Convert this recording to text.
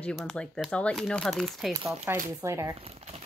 Ones like this. I'll let you know how these taste. I'll try these later.